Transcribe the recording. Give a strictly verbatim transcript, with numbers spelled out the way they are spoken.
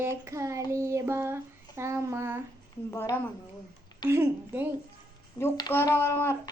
Kaliba Rama. Barama ne oğlum? Ne? Yok kara var var.